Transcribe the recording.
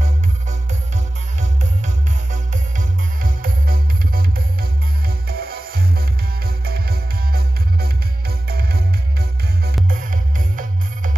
(no speech)